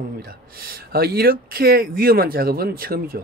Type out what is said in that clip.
합니다. 이렇게 위험한 작업은 처음이죠.